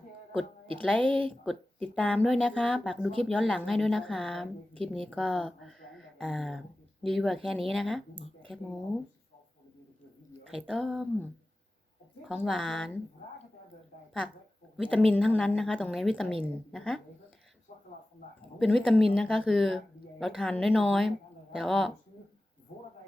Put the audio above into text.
กดติดไลค์กดติดตามด้วยนะคะฝากดูคลิปย้อนหลังให้ด้วยนะคะ คลิปนี้ก็ ยั่วๆแค่นี้นะคะแคบหมู ไข่ต้ม ของหวาน ผักวิตามินทั้งนั้นนะคะ ตรงนี้วิตามินนะคะ เป็นวิตามินนะคะคือเราทานน้อยๆแต่ว่า